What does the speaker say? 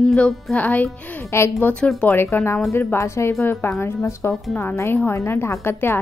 প্রায় 1 বছর পরে, কারণ আমাদের বাসায় এভাবে পাঙাশ মাছ কখনো আনাই হয় না। ঢাকাতে।